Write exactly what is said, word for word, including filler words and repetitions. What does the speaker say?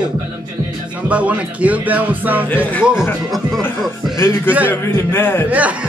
Somebody wanna kill them or something? Yeah. Whoa. Maybe because yeah. They're really mad. Yeah.